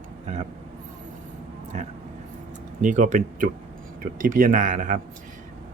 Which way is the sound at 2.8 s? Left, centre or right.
Right.